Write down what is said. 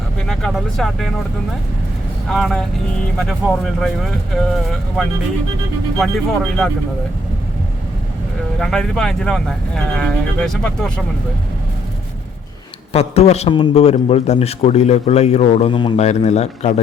പിന്നെ കടൽ സ്റ്റാർട്ട് ചെയ്യുന്നിടത്തുനിന്ന് ആണ് ഈ മറ്റേ four wheel drive വണ്ടി ഫോർ വീലാക്കുന്നത്. 2015 വന്നത്, ഏകദേശം 10 വർഷം മുൻപ്. 10 വർഷം മുൻപ് വരുമ്പോൾ ധനുഷ്കോടിയിലേക്കുള്ള ഈ റോഡൊന്നും ഉണ്ടായിരുന്നില്ല. കടൽ.